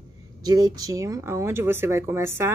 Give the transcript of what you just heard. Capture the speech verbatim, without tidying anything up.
Direitinho, aonde você vai começar.